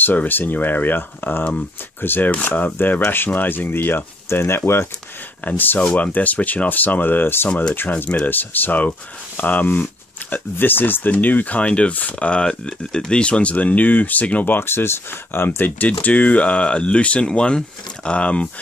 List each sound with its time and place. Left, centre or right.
0.0 s speech: left
5.4 s speech: left